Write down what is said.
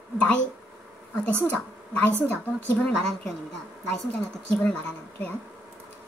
나의 어떤 심정, 나의 심정 또는 기분을 말하는 표현입니다. 나의 심정의 어떤 기분을 말하는 표현.